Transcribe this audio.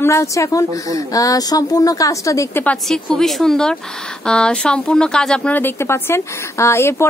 আমরা হচ্ছে এখন সম্পূর্ণ কাজটা দেখতে পাচ্ছি, খুবই সুন্দর সম্পূর্ণ কাজ আপনারা দেখতে পাচ্ছেন। এরপর।